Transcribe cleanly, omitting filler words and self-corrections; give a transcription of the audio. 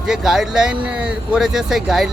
যে গাইডলাইন করেছে সেই গাইড।